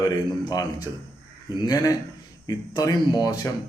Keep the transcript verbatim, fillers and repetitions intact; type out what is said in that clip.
നിന്നും വാങ്ങിച്ചത്. ഇങ്ങനെ ഇത്രയും മോശം.